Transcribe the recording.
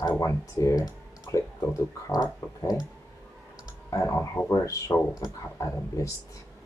I want to click go to cart, okay, and onHover show the cart item list.